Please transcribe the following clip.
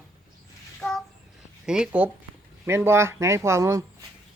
กบ ทีนี้กบเมนบ่ไหนพ่อมึง